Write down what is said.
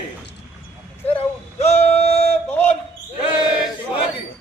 Jai Bhavani, Jai Shivaji.